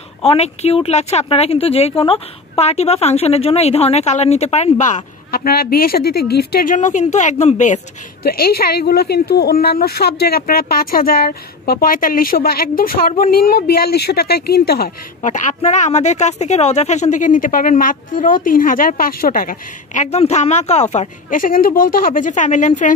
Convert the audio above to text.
অনেক কিউট লাগছে। আপনারা কিন্তু যে কোনো পার্টি বা ফাংশনের জন্য এই ধরনের কালার নিতে পারেন, বা আপনারা বিয়ে শাদীতে গিফটের জন্য কিন্তু একদম বেস্ট। তো এই শাড়িগুলো কিন্তু অন্যান্য সব জায়গায় আপনারা 5000 বা 4500 বা একদম সর্বনিম্ন 4200 টাকায় কিনতে হয়, বাট আপনারা আমাদের কাছ থেকে রওজা ফ্যাশন থেকে নিতে পারবেন মাত্র 3500 টাকা, একদম ধামাকা অফার। এসে কিন্তু বলতে হবে যে family and friends.